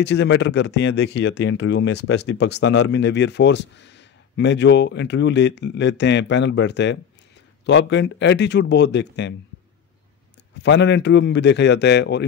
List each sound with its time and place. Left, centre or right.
0.0 s speech: left
10.6 s speech: left